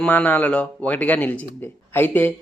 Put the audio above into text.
నిర్మాణాలలో ఒకటిగా నిలిచింది. అయితే